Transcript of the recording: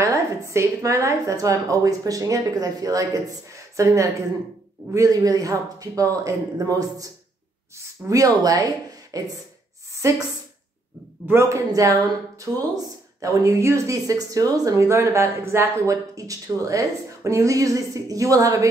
Life. It saved my life. That's why I'm always pushing it, because I feel like it's something that can really, really help people in the most real way. It's 6 broken down tools that when you use these 6 tools, and we learn about exactly what each tool is, when you use these, you will have a